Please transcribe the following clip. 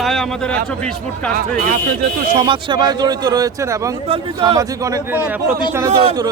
প্রায় আমাদের 120 ফুট কাজ হয়ে গেছে। আপনি যেহেতু সমাজ সেবায় জড়িত রয়েছেন এবং সামাজিক অনেক প্রতিষ্ঠানে জড়িত।